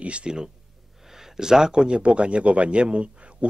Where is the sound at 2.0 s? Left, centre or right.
Right.